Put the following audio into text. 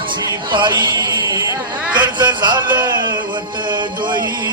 पायी कर्ज झालं वत डोई.